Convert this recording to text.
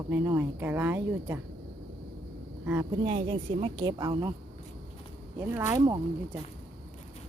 หน่อยๆก็หลายอยู่จ้ะ หาเพิ่นใหญ่จังสิมาเก็บเอาเนาะ เห็นหลายหม่องอยู่จ้ะ